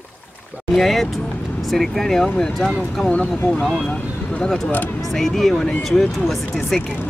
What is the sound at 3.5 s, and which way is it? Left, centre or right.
Speech, centre.